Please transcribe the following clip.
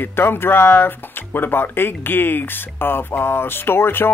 Thumb drive with about 8 gigs of storage on.